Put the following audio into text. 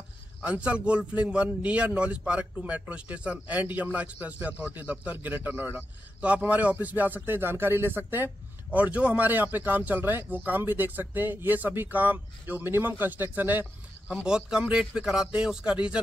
Ansal Golf Link 1 near Knowledge Park 2 metro station and Yamuna Expressway Authority दफ्तर, greater Noida. तो आप हमारे office भी आ सकते हैं, जानकारी ले सकते हैं और जो हमारे यहाँ पे काम चल रहा है वो काम भी देख सकते हैं। ये सभी काम जो मिनिमम कंस्ट्रक्शन है हम बहुत कम रेट पे कराते हैं। उसका रीजन।